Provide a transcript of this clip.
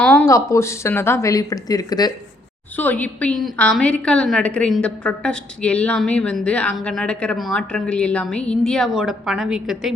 அப்போசிஷனை தான் வெளிப்படுத்தி இருக்குது. ஸோ இப்போ அமெரிக்காவில் நடக்கிற இந்த ப்ரொட்டஸ்ட் எல்லாமே வந்து அங்கே நடக்கிற மாற்றங்கள் எல்லாமே இந்தியாவோட பணவீக்கத்தை.